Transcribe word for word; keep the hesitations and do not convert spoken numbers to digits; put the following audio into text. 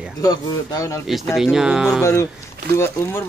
dua puluh tahun Istrinya umur baru dua umur.